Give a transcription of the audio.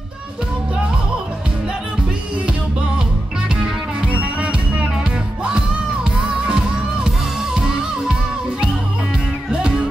Don't let her be your bone. Let her.